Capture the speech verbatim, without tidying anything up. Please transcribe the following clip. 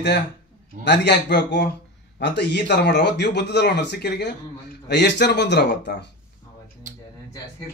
ನನ್ಗೆ ಯಾಕೆ ಬೇಕು ಅಂತ ಈ ತರ ಮಾಡ್ರ. ಅವತ್ತು ನೀವು ಬಂದಿದ್ದಲ್ವ ನರಸೀಕೆರೆಗೆ? ಎಷ್ಟು ಜನ ಬಂದ್ರ ಅವತ್ತ? ಅವತ್ತಿನ ಜನ ಜಾಸ್ತಿ.